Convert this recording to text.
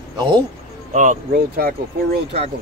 Oh? Rolled taco, 4 rolled tacos.